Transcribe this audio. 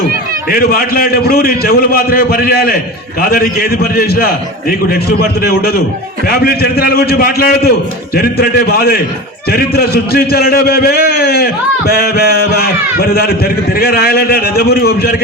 నేను మాట్లాడేటప్పుడు నీ చెవులు మాత్రమే పనిచేయాలి. కాదా నీకు ఏది పని చేసినా నీకు నెక్స్ట్ బర్త్డే ఉండదు. ఫ్యామిలీ చరిత్రల గురించి మాట్లాడద్దు. చరిత్ర అంటే బాధే. చరిత్ర సృష్టించాలంటే బేబే బే బే బే. మరి దాన్ని తిరగ రాయాలంటే నందమూరి వంశానికి.